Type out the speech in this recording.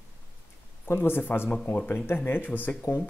Quando você faz uma compra pela internet, você compra.